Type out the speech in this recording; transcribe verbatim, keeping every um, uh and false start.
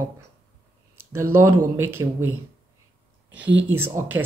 The Lord will make a way. He is orchestrating.